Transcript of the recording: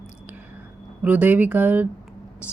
हृदयविकार.